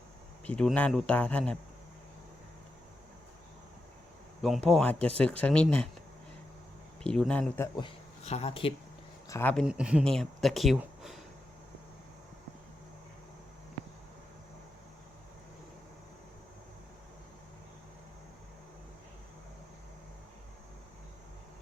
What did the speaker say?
พี่ดูหน้าดูตาท่านครับ หลวงพ่ออาจจะสึกสักนิดนะ พี่ดูหน้าดูตาโอ้ยขาคิด ขาเป็น เนี่ยครับตะคริว